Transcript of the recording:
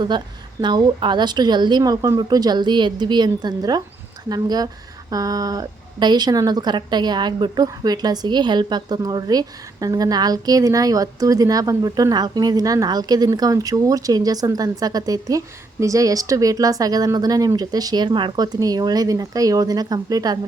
ನಾವು ಆದಷ್ಟು ಜಲ್ದಿ ಮಲ್ಕೊಂಡ್ಬಿಟ್ಟು ಜಲ್ದಿ ಎದ್ವಿ ಅಂತಂದ್ರೆ ನಮ್ಗೆ ಡೈಜೆಷನ್ ಅನ್ನೋದು ಕರೆಕ್ಟಾಗಿ ಆಗಿಬಿಟ್ಟು ವೇಟ್ ಲಾಸಿಗೆ ಹೆಲ್ಪ್ ಆಗ್ತದೆ ನೋಡಿರಿ. ನನಗೆ 4 ದಿನ, ಇವತ್ತು ದಿನ ಬಂದುಬಿಟ್ಟು 4ನೇ ದಿನ, 4 ದಿನಕ್ಕೆ ಒಂಚೂರು ಚೇಂಜಸ್ ಅಂತ ಅನ್ಸಕತ್ತೈತಿ. ನಿಜ ಎಷ್ಟು ವೇಟ್ ಲಾಸ್ ಆಗ್ಯದ ಅನ್ನೋದನ್ನು ನಿಮ್ಮ ಜೊತೆ ಶೇರ್ ಮಾಡ್ಕೋತೀನಿ 7ನೇ ದಿನಕ್ಕೆ. 7 ದಿನ ಕಂಪ್ಲೀಟ್ ಆದ್ಮೇಲೆ.